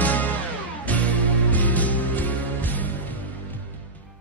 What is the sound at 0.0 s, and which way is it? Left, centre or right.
Music, left.